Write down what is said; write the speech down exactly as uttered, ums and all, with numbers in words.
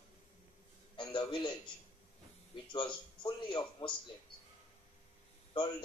And the village, which was fully of Muslims, told.